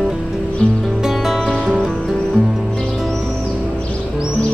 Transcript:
(no speech)